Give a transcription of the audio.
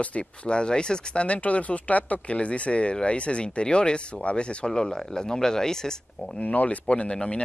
Tipos. Las raíces que están dentro del sustrato, que les dice raíces interiores, o a veces solo las nombra raíces, o no les ponen denominación.